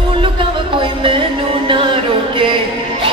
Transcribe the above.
लुकावां कोई मैनू ना रोके।